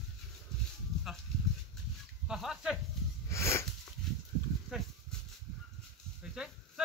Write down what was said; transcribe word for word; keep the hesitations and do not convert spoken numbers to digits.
Ha ha ha, say. Say. Say, say.